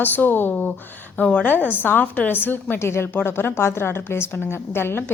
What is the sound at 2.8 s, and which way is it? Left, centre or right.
A woman's voice, left.